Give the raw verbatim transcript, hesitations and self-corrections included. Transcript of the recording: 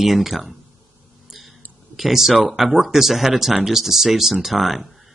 Income. Okay, so I've worked this ahead of time just to save some time.